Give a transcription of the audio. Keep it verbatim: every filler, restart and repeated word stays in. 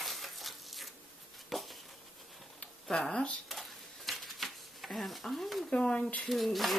That. And I'm going to